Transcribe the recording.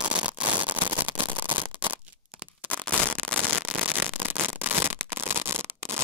(no speech)